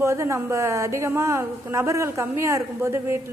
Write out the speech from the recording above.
போது நம்ம அதிகமாக நபர்கள் கம்மியாக இருக்கும்போது வீட்டில்.